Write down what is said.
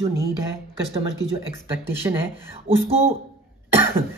जो नीड है, कस्टमर की जो एक्सपेक्टेशन है, उसको।